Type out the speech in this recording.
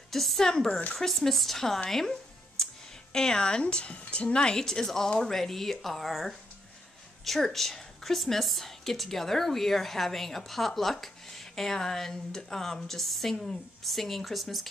December, Christmas time, and tonight is already our church Christmas get together. We are having a potluck and just singing Christmas.